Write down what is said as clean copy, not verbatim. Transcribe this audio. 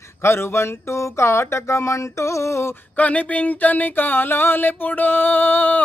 కరువంటూ కాటకమంటూ కనిపించని కాలాలెప్పుడో.